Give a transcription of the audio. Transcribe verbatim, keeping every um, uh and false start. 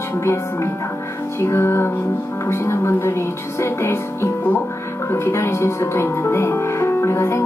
준비했습니다. 지금 보시는 분들이 추스릴 때 있고 그리고 기다리실 수도 있는데 우리가 생